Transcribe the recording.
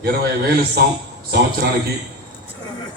20,000 ఇస్తాం సంవత్సరానికి.